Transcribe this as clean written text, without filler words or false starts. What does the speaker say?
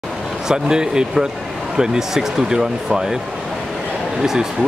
Sunday, April 26, 2005. This is